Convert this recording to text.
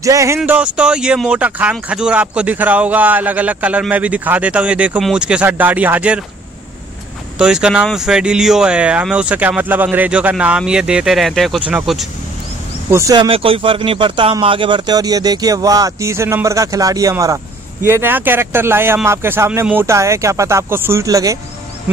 जय हिंद दोस्तों, ये मोटा खान खजूर आपको दिख रहा होगा, अलग अलग कलर में भी दिखा देता हूँ। ये देखो मूंछ के साथ दाढ़ी हाजिर। तो इसका नाम फेडिलियो है। हमें उससे क्या मतलब, अंग्रेजों का नाम ये देते रहते हैं कुछ ना कुछ, उससे हमें कोई फर्क नहीं पड़ता। हम आगे बढ़ते हैं और ये देखिए, वाह, तीसरे नंबर का खिलाड़ी है हमारा। ये नया कैरेक्टर लाए हम आपके सामने, मोटा है, क्या पता आपको स्वीट लगे।